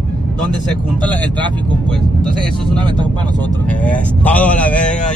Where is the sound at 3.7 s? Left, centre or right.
Centre.